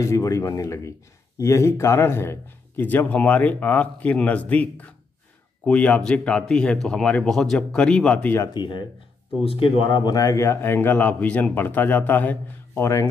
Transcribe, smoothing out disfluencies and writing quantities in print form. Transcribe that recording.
भी बड़ी बनने लगी। यही कारण है कि जब हमारे आँख के नज़दीक कोई ऑब्जेक्ट आती है तो हमारे बहुत जब करीब आती जाती है तो उसके द्वारा बनाया गया angle of vision बढ़ता जाता है और एंगल।